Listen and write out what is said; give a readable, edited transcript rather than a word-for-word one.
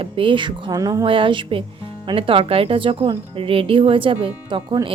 বেশ ঘন হয়ে আসবে, মানে তরকারিটা যখন রেডি হয়ে যাবে তখন।